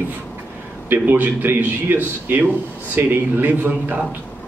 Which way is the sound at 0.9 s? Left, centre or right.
Right.